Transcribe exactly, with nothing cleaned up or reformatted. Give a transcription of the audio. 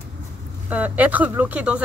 Euh, être bloqué dans